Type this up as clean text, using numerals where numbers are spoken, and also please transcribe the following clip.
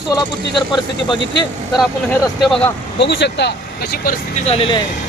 सोलापूरची जर परिस्थिती बघितली तर आपण हे रस्ते बघा, बघू शकता कशी परिस्थिती झालेली आहे.